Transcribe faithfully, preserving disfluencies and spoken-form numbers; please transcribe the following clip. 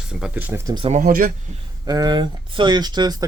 Sympatyczny w tym samochodzie. E, Co jeszcze z